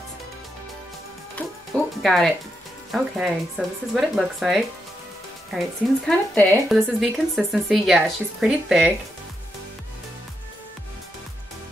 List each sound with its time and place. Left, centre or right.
1.4 s music: centre
2.0 s a woman's voice: centre